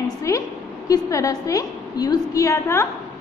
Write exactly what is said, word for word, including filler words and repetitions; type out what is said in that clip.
से किस तरह से यूज़ किया था।